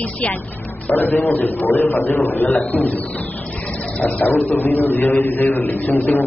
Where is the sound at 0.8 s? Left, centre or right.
Left.